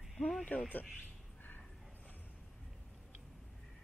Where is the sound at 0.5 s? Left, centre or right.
Left.